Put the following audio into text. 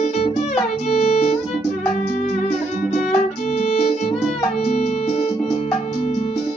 (no speech)